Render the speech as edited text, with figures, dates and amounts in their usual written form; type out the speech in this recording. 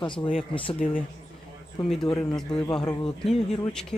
Показувала, як ми садили помідори. У нас були в агроволокні огірочки.